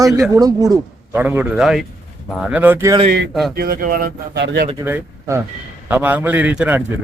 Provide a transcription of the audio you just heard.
ഗുണം കൂടും. ഗുണം കൂടും. ഇതായി മാങ്ങ നോക്കിയാള് ഇതൊക്കെ വേണം നിറഞ്ഞു കിടക്കണേ. ആ മാങ്ങ ഇരീച്ചനെ അടിച്ചു.